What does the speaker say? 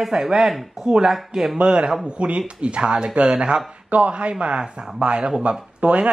ใส่แว่นคู่รักเกมเมอร์นะครับคู่นี้อิจฉาเหลือเกินนะครับ ก็ให้มา 3 ใบนะผมแบบตัวง่าย